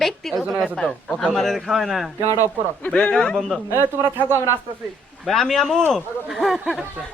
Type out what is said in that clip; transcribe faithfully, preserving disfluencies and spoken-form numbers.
একজনের কাছে দাও। ওকে, আমার খাওয়ায় না। ক্যামেরাটা অফ করো। ভাইয়া, ক্যামেরা বন্ধ। এ তোমরা থাকো, আমরা আসতেছি। ভাই, আমি আমু।